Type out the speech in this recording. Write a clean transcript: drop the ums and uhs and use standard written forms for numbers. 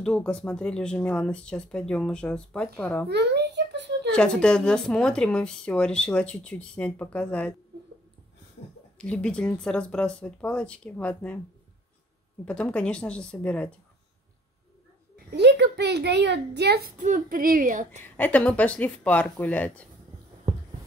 Долго смотрели уже, Милана, сейчас пойдем уже спать пора. Ну, мне посмотреть. Сейчас вот это досмотрим и все. Решила чуть-чуть снять, показать. Любительница разбрасывать палочки ватные. И потом, конечно же, собирать их. Лика передает детству привет. Это мы пошли в парк гулять.